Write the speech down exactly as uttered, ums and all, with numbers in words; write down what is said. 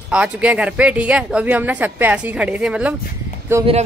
आ चुके हैं घर पे, ठीक है। तो अभी हम ना छत पे ऐसे ही खड़े थे मतलब, तो फिर।